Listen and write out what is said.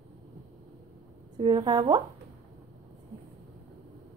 Tu veux le revoir?